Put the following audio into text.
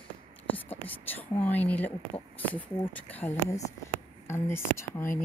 Just got this tiny little box of watercolours and this tiny